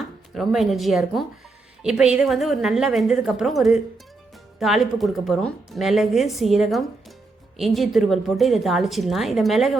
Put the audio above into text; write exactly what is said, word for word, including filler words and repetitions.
ரொம்ப எனர்ஜியாக இருக்கும். இப்போ இதை வந்து ஒரு நல்லா வெந்ததுக்கப்புறம் ஒரு தாளிப்பு கொடுக்க போகிறோம். மிளகு, சீரகம், இஞ்சி துருவல் போட்டு இதை தாளிச்சிடலாம். இதை மிளகு.